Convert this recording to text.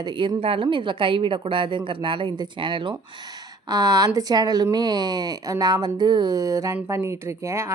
இருந்தாலும் இதில் கைவிடக்கூடாதுங்கிறனால இந்த சேனலும் அந்த சேனலுமே நான் வந்து ரன் பண்ணிகிட்ருக்கேன்.